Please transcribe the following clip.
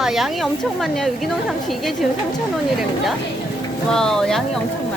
양이 엄청 많네요. 유기농 상추 이게 지금 3,000원이랍니다. 와, 양이 엄청 많아요.